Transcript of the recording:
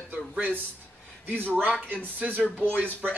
The wrist. These rock and scissor boys forever.